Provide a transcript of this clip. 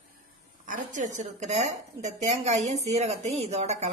அரைச்சி வச்சிருக்கிற இந்த தேங்காயும் சீரகத்தையும் இதோட.